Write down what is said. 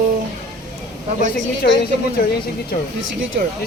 Bye-bye. Yung signature, yung signature, yung signature. Yung signature. Yung